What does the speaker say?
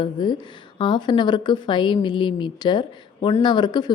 Of an ஹவருக்கு 5 millimetre, 1 ஹவருக்கு.